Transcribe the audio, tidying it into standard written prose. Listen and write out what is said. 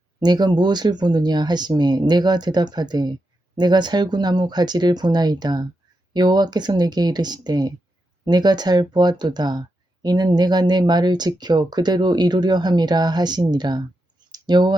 내가 무엇을 보느냐 하시매 내가 대답하되 내가 살구나무 가지를 보나이다. 여호와께서 내게 이르시되 내가 잘 보았도다. 이는 내가 내 말을 지켜 그대로 이루려 함이라 하시니라. 여호와.